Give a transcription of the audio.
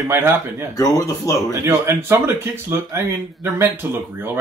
It might happen, yeah. Go with the flow. And, you know, and some of the kicks look, I mean, they're meant to look real, right?